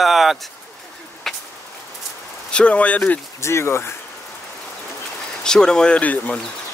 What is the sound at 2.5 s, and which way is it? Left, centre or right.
Speech, centre.